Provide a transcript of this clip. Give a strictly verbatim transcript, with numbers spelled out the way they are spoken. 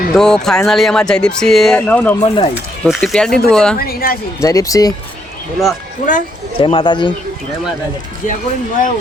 તો ફાઇનલી અમાર જયદીપસિંહ નવ નંબર નહીં. ધોતી પહેરી દીધું હે. જયદીપસિંહ. બોલો. જય માતાજી. જય માતાજી.